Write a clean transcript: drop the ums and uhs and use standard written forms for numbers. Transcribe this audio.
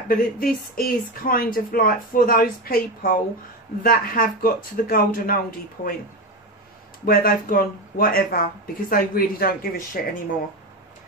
But this is kind of like for those people that have got to the golden oldie point where they've gone whatever, because they really don't give a shit anymore.